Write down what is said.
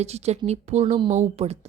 त्याची चटणी पूर्ण मऊ पडतं.